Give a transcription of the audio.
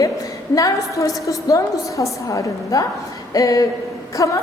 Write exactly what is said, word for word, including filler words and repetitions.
Nervus thoracicus longus hasarında e, kanat.